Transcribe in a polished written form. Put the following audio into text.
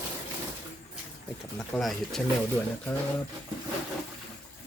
ให้กับนักล่าเห็ด Channel ด้วยนะครับ